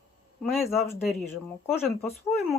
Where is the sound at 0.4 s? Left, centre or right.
Centre.